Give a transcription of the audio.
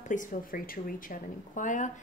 Please feel free to reach out and inquire.